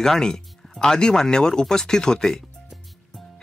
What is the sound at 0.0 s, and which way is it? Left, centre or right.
Speech, centre.